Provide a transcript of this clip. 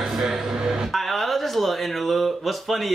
Alright, just a little interlude. What's funny